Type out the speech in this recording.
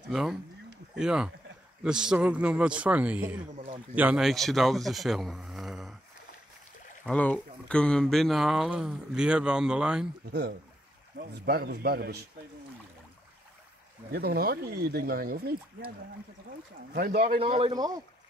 Dan? Ja, dat is toch ook nog wat vangen hier. Ja, nee, ik zit altijd te filmen. Hallo, kunnen we hem binnenhalen? Wie hebben we aan de lijn? Dat is Barbes Barbes. Je hebt nog een haakje in je ding daar hangen, of niet? Ja, daar hangt het rood aan. Ga je hem daarin halen helemaal?